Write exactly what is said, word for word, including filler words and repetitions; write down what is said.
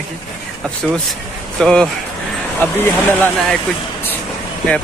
अफसोस। तो अभी हमें लाना है कुछ।